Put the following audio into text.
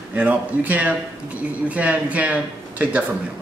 You know, you can't take that from him.